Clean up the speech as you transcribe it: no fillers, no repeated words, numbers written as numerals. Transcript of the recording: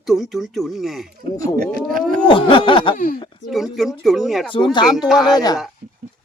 000ไง โอ้โห 000เนี่ย ศูนย์สามตัวเลยเนี่ย ละ